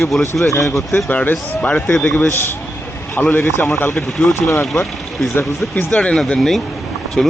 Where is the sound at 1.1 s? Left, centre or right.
Left.